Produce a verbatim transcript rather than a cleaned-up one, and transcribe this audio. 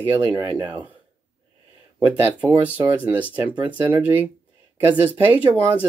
Healing right now. With that Four of Swords and this Temperance energy. Because this Page of Wands